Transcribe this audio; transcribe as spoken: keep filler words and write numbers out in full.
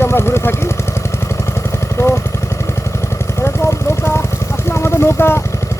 আমরা ঘুরে থাকি। তো এরকম নৌকা আসলে আমাদের নৌকা।